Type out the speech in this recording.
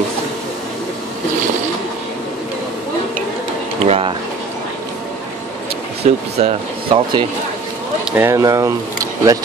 Soup is salty and.